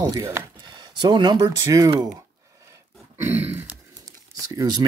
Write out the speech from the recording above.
Here. So number 2. Excuse me.